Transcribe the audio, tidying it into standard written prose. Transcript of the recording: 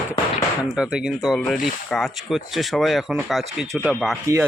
এখানটাতে কিন্তু অলরেডি কাজ করছে সবাই, এখনও কাজ কিছুটা বাকি আছে।